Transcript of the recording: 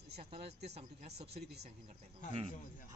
शासनाला तेच सांगतो की ह्या सबसिडी कशी सँक्शन करता येईल.